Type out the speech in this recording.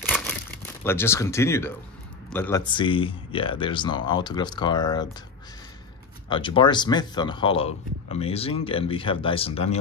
Let's just continue though. Let's see. Yeah, there's no autographed card. Jabari Smith on holo. Amazing. And we have Dyson Daniels.